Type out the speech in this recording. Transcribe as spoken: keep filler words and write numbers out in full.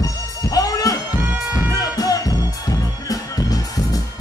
Hold it! Play pen. Play pen.